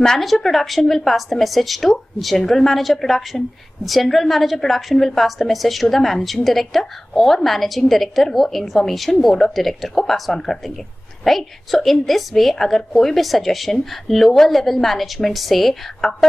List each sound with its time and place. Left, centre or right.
0.0 s speech: centre